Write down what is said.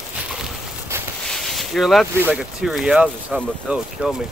You're allowed to be like a 2 riyals or something, but Bill would kill me.